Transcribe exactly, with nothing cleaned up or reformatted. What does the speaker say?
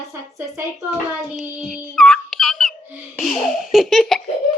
Success అయిపోవాలి.